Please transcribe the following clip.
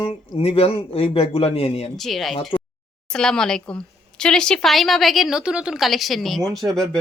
নিবেন এই ব্যাগগুলা নিয়ে নিয়েন। জি, রাইট। আসসালামু আলাইকুম, চলে এসেছি ফাইমা ব্যাগের নতুন নতুন কালেকশন নিয়ে। মন সাহেবের।